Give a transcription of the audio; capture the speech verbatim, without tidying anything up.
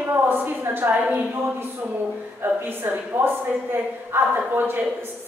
Svi značajniji ljudi su mu pisali posvete, a takođe.